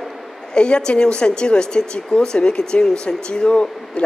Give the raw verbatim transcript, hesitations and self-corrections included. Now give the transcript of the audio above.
Ella tiene un sentido estético, se ve que tiene un sentido de la